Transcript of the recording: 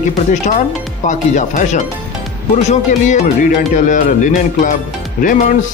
की प्रतिष्ठान पाकीजा फैशन। पुरुषों के लिए Reid and Taylor, Linen Club, Raymonds.